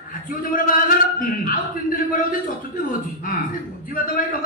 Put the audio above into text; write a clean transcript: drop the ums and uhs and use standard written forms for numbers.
ଆଜି ହଉଛି ମୋର ବାହାଘର, ଆଉ 3 ଦିନ ପରେ ହଉଛି ଚତୁର୍ଥୀ ଭୋଜି। ସେ ଭୋଜି ଭାତ ପାଇଁ।